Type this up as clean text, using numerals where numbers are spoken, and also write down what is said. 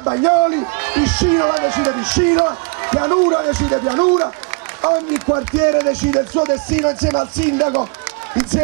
Bagnoli, Piscinola decide Piscinola, Pianura decide Pianura, ogni quartiere decide il suo destino insieme al sindaco, insieme.